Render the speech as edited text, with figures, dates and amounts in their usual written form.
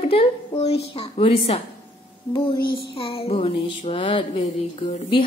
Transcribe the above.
Capital? Orissa. Orissa. Bhubaneswar. Bhubaneswar. Very good.